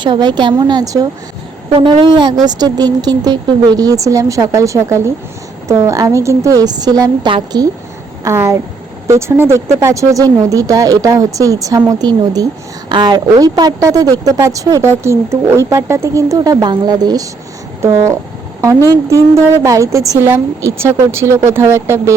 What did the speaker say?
সবাই কেমন আছো? 15ই আগস্টের দিন কিন্তু একটু বেরিয়েছিলাম সকাল সকালই। তো আমি কিন্তু এসছিলাম টাকি, আর পেছনে দেখতে পাচ্ছ যে নদীটা, এটা হচ্ছে ইছামতি নদী। আর ওই পাড়টাতে দেখতে পাচ্ছ, এটা কিন্তু ওই পাড়টাতে কিন্তু ওটা বাংলাদেশ। তো অনেক দিন ধরে বাড়িতে ছিলাম, ইচ্ছা করছিল কোথাও একটা।